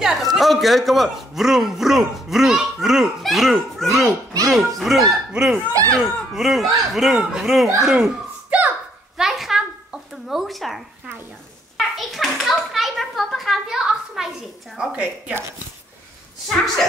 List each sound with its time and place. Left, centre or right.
0.0 s a man's voice: centre
5.7 s speech: right
6.3 s a man's voice: centre
9.1 s a sound: centre
10.2 s speech: centre
11.7 s a sound: centre
14.8 s a woman's voice: centre